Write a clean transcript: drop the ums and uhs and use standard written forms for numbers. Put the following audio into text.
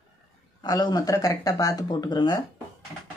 அளவு மாத்திரம் கரெக்டாக பார்த்து போட்டுக்கிறோங்க.